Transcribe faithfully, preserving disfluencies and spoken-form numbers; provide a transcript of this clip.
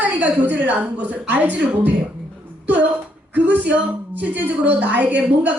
하나님과 교제를 나눈 것을 알지를 못해요. 또요, 그것이요, 실제적으로 나에게 뭔가가